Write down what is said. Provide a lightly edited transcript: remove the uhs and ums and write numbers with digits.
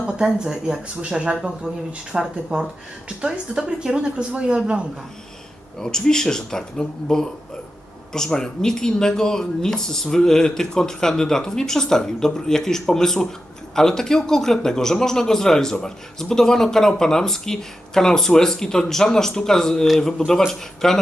Potędze, jak słyszę, że Elbląg to powinien być czwarty port. Czy to jest dobry kierunek rozwoju Elbląga? Oczywiście, że tak, no bo proszę Panią, nikt innego nic z tych kontrkandydatów nie przedstawił jakiegoś pomysłu, ale takiego konkretnego, że można go zrealizować. Zbudowano kanał panamski, kanał Sueski, to żadna sztuka wybudować kanał.